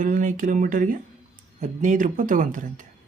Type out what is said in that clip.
ಮೊದಲನೇ ಕಿಲೋಮೀಟರ್ಗೆ 15 ರೂಪಾಯಿ ತೊಗೊತಾರಂತೆ.